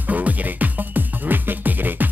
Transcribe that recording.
Rickety, rickety, diggity.